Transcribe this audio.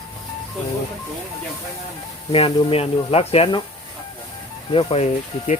ต้นทุนมันสูงเลี้ยงควายงาม แมนดูแมนดูหลักแสนเนาะ ครับผม เดี๋ยวค่อยสิติด